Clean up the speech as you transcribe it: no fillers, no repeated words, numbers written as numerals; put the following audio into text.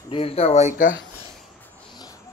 Delta Y का।